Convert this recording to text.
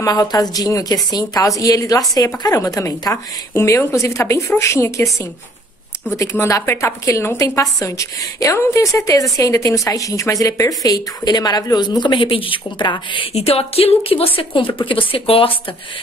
Amarrotadinho aqui assim e tal. E ele laceia pra caramba também, tá? O meu, inclusive, tá bem frouxinho aqui assim. Vou ter que mandar apertar porque ele não tem passante. Eu não tenho certeza se ainda tem no site, gente, mas ele é perfeito. Ele é maravilhoso. Nunca me arrependi de comprar. Então, aquilo que você compra porque você gosta,